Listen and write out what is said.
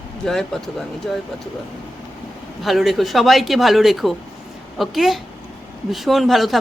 জয় পথগামী, জয় পথগামী। ভালো রেখো সবাইকে, ভালো রেখো। ওকে, ভীষণ ভালো থাকো।